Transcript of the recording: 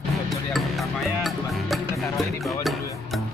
Tutorial pertamanya batunya kita taruh aja di bawah dulu ya.